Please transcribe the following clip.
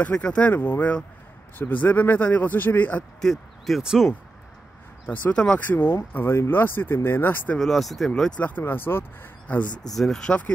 לקראתנו, והוא אומר שבזה באמת אני רוצה שתרצו, תעשו את המקסימום, אבל אם לא עשיתם, נאנסתם ולא עשיתם, לא הצלחתם לעשות, אז זה נחשב.